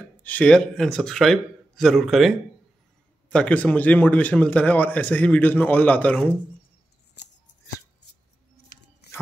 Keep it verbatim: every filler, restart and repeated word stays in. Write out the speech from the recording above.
Share and subscribe ज़रूर करें ताकि उससे मुझे मोटिवेशन मिलता रहे और ऐसे ही वीडियोस मैं और लाता रहूँ।